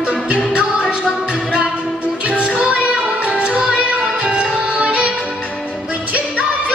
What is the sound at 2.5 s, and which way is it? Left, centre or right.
Music, right.